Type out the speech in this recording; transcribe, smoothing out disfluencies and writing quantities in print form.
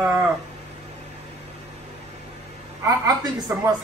I think it's a must.